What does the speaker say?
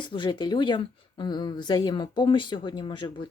Служити людям, взаємопомощь сьогодні може бути.